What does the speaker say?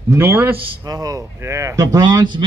Norris. Oh, yeah. The bronze.